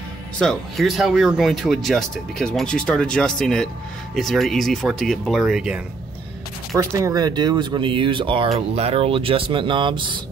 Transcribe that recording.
So here's how we are going to adjust it, because once you start adjusting it, it's very easy for it to get blurry again. First thing we're going to do is we're going to use our lateral adjustment knobs.